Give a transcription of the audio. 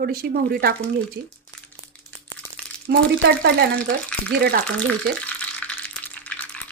थोडीशी मोहरी टाकून घ्यायची. मोहरी तडतडल्यानंतर जिरं टाकून घ्यायचे.